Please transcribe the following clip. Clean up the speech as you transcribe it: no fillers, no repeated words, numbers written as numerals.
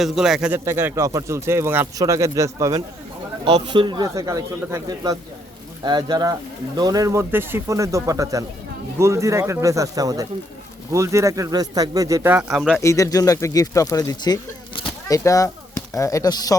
ড্রেসগুলো 1000 টাকার একটা অফার চলছে এবং 800 টাকার ড্রেস পাবেন। অপশরি ড্রেসের কালেকশনটা থাকবে। প্লাস যারা লোনের মধ্যে শিফনের দোপাট্টা চান, গুলজির একটা ড্রেস আসছে আমাদের, গুলজির একটা ড্রেস থাকবে যেটা আমরা ঈদের জন্য একটা গিফট অফারে দিচ্ছি। এটা সব।